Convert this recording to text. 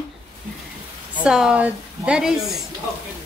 So that is.